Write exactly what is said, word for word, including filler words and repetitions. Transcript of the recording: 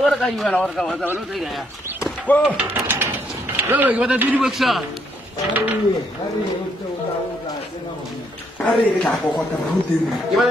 Gore ka iwela gore ka batla bana o tla ya. Jalo ke Batla tse di boxa. A re ke tla kokota mo teng. Ke batla.